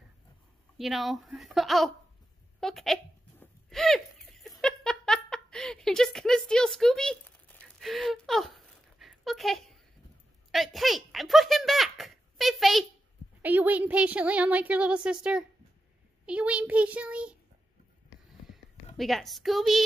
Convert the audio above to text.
You know, oh, okay. You're just gonna steal Scooby? Oh, okay. Hey, I put him back. Feifei. Are you waiting patiently, unlike your little sister? Are you waiting patiently? We got Scooby.